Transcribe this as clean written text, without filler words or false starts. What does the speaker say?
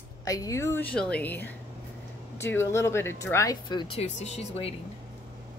I usually do a little bit of dry food too. See, she's waiting.